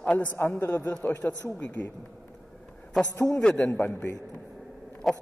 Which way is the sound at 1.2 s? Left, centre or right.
Centre.